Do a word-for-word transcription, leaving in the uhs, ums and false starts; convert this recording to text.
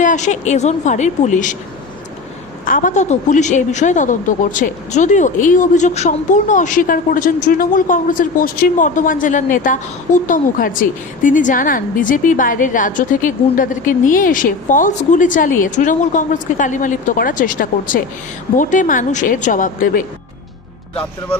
আসে এজন ফাঁড়ির পুলিশ। আপাতত পুলিশ এই বিষয়ে তদন্ত করছে। যদিও এই অভিযোগ সম্পূর্ণ অস্বীকার করেছেন তৃণমূল কংগ্রেসের পশ্চিম বর্ধমান জেলার নেতা উত্তম মুখার্জি। তিনি জানান, বিজেপি বাইরের রাজ্য থেকে গুন্ডাদেরকে নিয়ে এসে ফলস গুলি চালিয়ে তৃণমূল কংগ্রেসকে কালিমালিপ্ত করার চেষ্টা করছে। ভোটে মানুষ এর জবাব দেবে। রাত্রেবেলা।